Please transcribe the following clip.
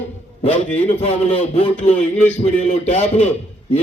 వాళ్ళకి యూనిఫామ్లు, బూట్లు, ఇంగ్లీష్ మీడియంలు, ట్యాప్లు.